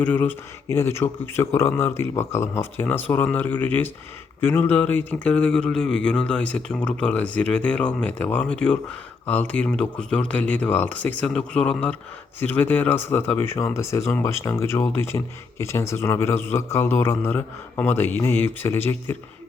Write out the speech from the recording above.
Görüyoruz. Yine de çok yüksek oranlar değil. Bakalım haftaya nasıl oranlar göreceğiz. Gönül Dağı reytingleri de görüldüğü gibi Gönül Dağı ise tüm gruplarda zirvede yer almaya devam ediyor. 6.29, 4.57 ve 6.89 oranlar zirvede yer alsa da tabii şu anda sezon başlangıcı olduğu için geçen sezona biraz uzak kaldı oranları ama da yine yükselecektir.